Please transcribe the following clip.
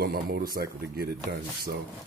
On my motorcycle to get it done. So.